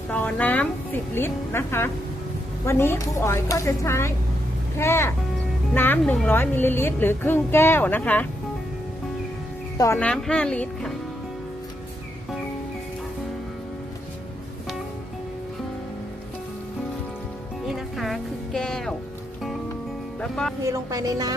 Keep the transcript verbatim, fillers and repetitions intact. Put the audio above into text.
ต่อน้ำสิบลิตรนะคะ วันนี้ครูอ๋อยก็จะใช้แค่ น้ำหนึ่งร้อยมิลลิลิตรหรือครึ่งแก้วนะคะ ต่อน้ำห้าลิตรค่ะ นี่นะคะครึ่งแก้ว แล้วก็เทลงไปในน้ำ